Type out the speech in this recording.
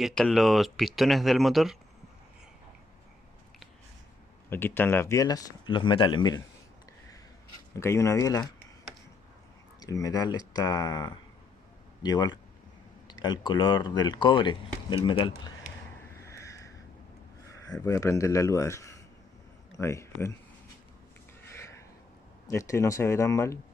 Aquí están los pistones del motor. Aquí están las bielas, los metales, miren. Acá hay una biela. El metal está llegó al color del cobre del metal. Voy a prender la luz, a ver. Ahí, ven. Este no se ve tan mal.